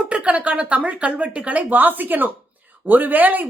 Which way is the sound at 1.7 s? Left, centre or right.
Right.